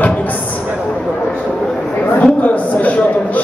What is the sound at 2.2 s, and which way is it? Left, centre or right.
A man's voice, left.